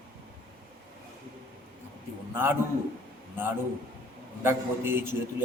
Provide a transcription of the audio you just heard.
కాబట్టి ఉన్నాడు, ఉన్నాడు. ఉండకపోతే ఈ చేతులు.